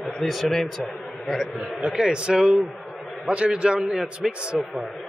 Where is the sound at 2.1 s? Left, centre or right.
Centre.